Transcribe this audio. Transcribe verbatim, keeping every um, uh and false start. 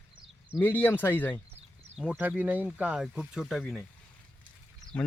Medium size आहे, मोठा बी नाही का खूप छोटा बी नाही.